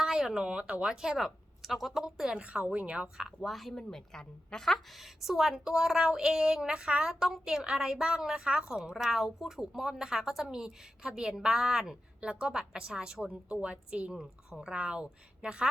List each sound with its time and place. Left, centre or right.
0.0 s speech: centre
2.4 s a woman's voice: right
3.4 s a woman's voice: centre
3.9 s a woman's voice: centre
12.2 s a woman's voice: right